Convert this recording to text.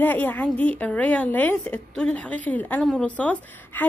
الاقي عندي ال real length، الطول الحقيقي للقلم الرصاص.